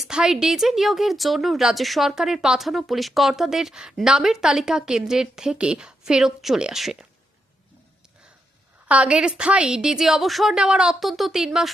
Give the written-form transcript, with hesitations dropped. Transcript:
স্থায়ী ডিজি নিয়োগের জন্য রাজ্য সরকারের পাঠানো পুলিশ কর্তাদের নামের তালিকা কেন্দ্রের থেকে ফেরত চলে আসে। আগের স্থায়ী ডিজি অবসর নেওয়ার অত্যন্ত 3 মাস।